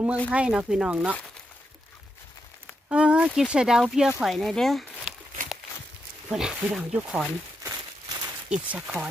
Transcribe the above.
เมืองไทยเนาะพี่น้องเนาะ เออ เก็บสะเดาเพื่อข่อยแหน่เด้อ พุ้นน่ะพี่น้อง อยู่ขอน อิสขอน